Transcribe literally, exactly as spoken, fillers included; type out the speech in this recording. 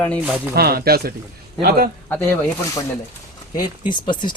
आणि भाजी. हा, त्यासाठी. हे बघा, आता हे हे पण पडलेलं आहे. हे तीस पस्तीस.